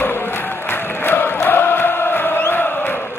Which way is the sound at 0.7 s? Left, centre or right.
Left.